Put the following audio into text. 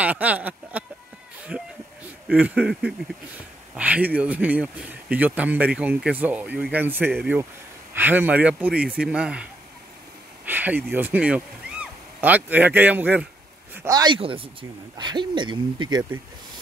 Ay, Dios mío. Y yo tan berijón que soy, oiga, en serio. Ave María Purísima. Ay, Dios mío. Ah, aquella mujer. Ay, hijo de su chingada. Ay, me dio un piquete.